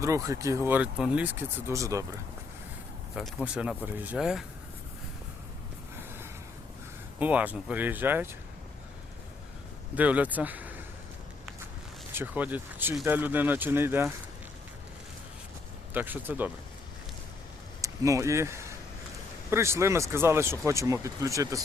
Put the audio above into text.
Друг, який говорить по-англійськи, це дуже добре. Так, машина переїжджає. Уважно переїжджають. Дивляться, чи ходять, чи йде людина, чи не йде. Так що це добре. Ну і прийшли, ми сказали, що хочемо підключити.